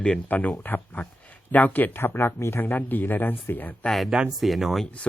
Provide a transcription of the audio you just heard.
เรือนตนุทับลักษณ์ดาวเกตทับลักษณ์มีทั้งด้านดีและด้านเสีย แต่ด้านเสียน้อย